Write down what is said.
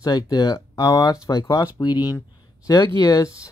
It's like the Aurochs by crossbreeding Sergius.